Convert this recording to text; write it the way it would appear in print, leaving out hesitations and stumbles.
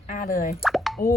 อ้าเลย